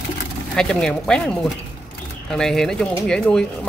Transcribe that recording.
200.000 một bé mọi người. Thằng này thì nói chung cũng dễ nuôi.